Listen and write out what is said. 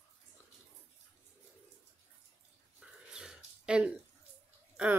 And